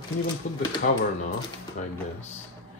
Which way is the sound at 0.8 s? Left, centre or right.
Left.